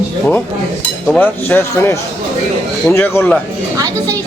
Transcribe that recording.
তোমার শেষ, finish, enjoy করলা।